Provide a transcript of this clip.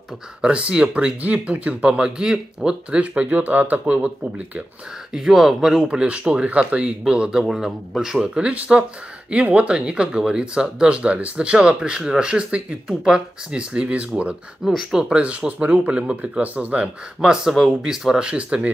«Россия, приди, Путин, помоги». Вот речь пойдет о такой вот публике. Ее в Мариуполе, что греха таить, было довольно большое количество. И вот они, как говорится, дождались. Сначала пришли рашисты и тупо снесли весь город. Ну, что произошло с Мариуполем, мы прекрасно знаем. Массовое убийство рашистами.